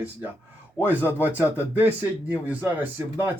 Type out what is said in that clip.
Ось за 20 10 днів і зараз 17.